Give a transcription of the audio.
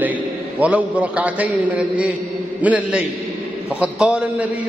الليل، ولو بركعتين من الايه؟ من الليل. فقد قال النبي.